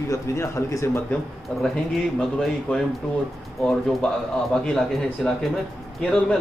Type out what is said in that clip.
गतिविधियां हल्की से मध्यम रहेंगी। मदुरई, कोयम्बटूर और जो बाकी इलाके हैं इस इलाके में, केरल में।